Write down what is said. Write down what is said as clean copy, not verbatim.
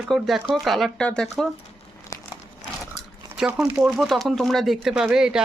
Code দেখো, কালারটা দেখো, যখন পরবো তখন তোমরা দেখতে পাবে। এটা।